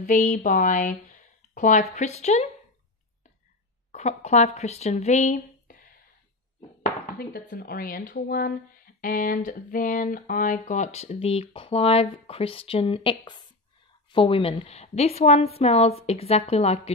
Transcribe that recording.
V by Clive Christian. Clive Christian V. I think that's an Oriental one. And then I got the Clive Christian X for women. This one smells exactly like